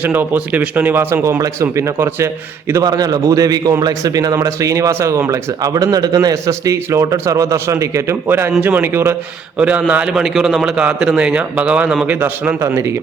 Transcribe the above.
Opposite Vishnu Nivasam കോംപ്ലക്സും പിന്നെ കുറച്ച് ഇത് പറഞ്ഞല്ലോ ഭൂദേവി കോംപ്ലക്സ്, പിന്നെ നമ്മുടെ ശ്രീനിവാസ കോംപ്ലക്സ്. അവിടെ നിന്ന് എടുക്കുന്ന SSD slotted സർവ്വദർശനം ടിക്കറ്റും ഒരു 5 മണിക്കൂർ ഒരു 4 മണിക്കൂർ നമ്മൾ കാത്തിരുന്ന് കഴിഞ്ഞാൽ ഭഗവാൻ നമുക്ക് ദർശനം തന്നിരിക്കും.